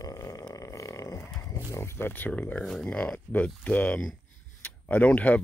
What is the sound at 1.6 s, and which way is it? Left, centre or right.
Speech, left.